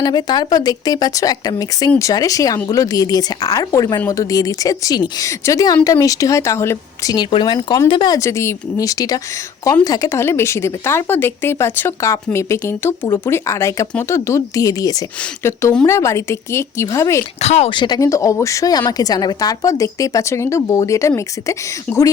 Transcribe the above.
জানাবে। তারপর দেখতেই পাচ্ছ একটা মিক্সিং জারে সেই আমগুলো দিয়ে দিয়েছে, আর পরিমাণ মতো দিয়ে দিচ্ছে চিনি। যদি আমটা মিষ্টি হয় তাহলে চিনির পরিমাণ কম দেবে, আর যদি মিষ্টিটা কম থাকে তাহলে বেশি দেবে। তারপর দেখতেই পাচ্ছ কাপ মেপে কিন্তু পুরোপুরি 2.5 কাপ মতো দুধ দিয়ে দিয়েছে। তো তোমরা বাড়িতে কে কীভাবে খাও সেটা কিন্তু অবশ্যই আমাকে জানাবে। তারপর দেখতেই পাচ্ছ কিন্তু বৌদি এটা মিক্সিতে ঘুরিয়ে।